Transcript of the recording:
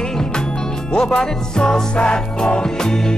Oh, but it's so sad for me.